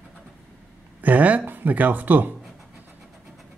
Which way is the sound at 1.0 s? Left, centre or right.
Right.